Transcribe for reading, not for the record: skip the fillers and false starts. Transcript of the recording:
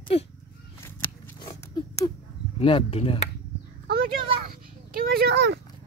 Ini ada nih. Kamu coba, coba Om.